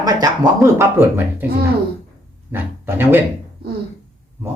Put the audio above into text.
มาจับหมอมือปั๊บโลดมันจังซี่นะ นั่นตอนยังเว้น อืม